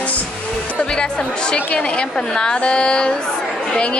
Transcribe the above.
So we got some chicken empanadas, banging.